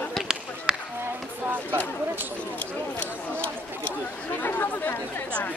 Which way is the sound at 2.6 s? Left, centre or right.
Left.